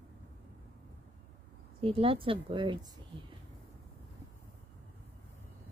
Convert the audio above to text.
See, lots of birds here.